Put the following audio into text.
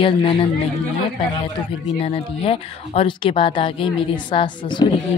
ननद नहीं है, पर है तो फिर भी ननद ही है। और उसके बाद आ गए मेरे सास ससुर, ये।